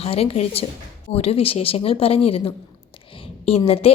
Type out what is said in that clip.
ആഹാരം കഴിച്ചു. ഓരോ വിശേഷങ്ങൾ പറഞ്ഞിരുന്നു. ഇന്നത്തെ.